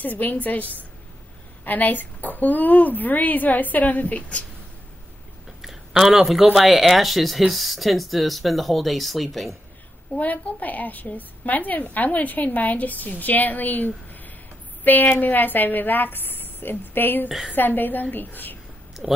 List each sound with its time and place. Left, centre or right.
0.0 s a woman's voice: left
5.6 s a sound: centre
6.5 s speech: centre
10.1 s a woman's voice: left
19.0 s speech: centre